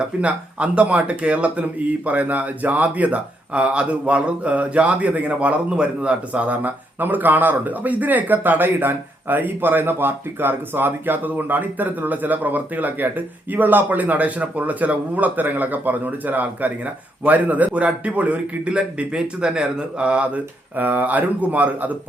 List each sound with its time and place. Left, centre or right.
0.2 s speech: right
20.7 s speech: right